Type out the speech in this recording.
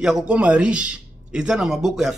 Ya kokóma riche eza na maboko ya.